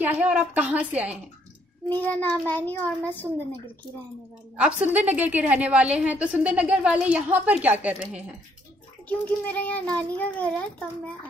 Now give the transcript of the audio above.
क्या है और आप कहाँ से आए हैं? मेरा नाम एनी और मैं सुंदरनगर की रहने वाली हूँ। आप सुंदरनगर के रहने वाले हैं, तो सुंदरनगर वाले यहाँ पर क्या कर रहे हैं? क्योंकि मेरा यहाँ नानी का घर है तब मैं।